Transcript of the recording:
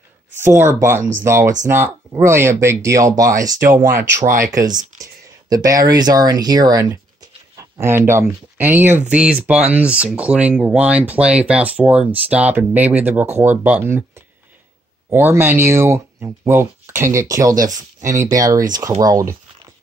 Four buttons, though. It's not really a big deal, but I still want to try because the batteries are in here, and any of these buttons, including rewind, play, fast forward, and stop, and maybe the record button or menu, can get killed if any batteries corrode.